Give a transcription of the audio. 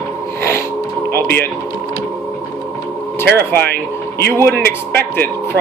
Albeit terrifying. You wouldn't expect it.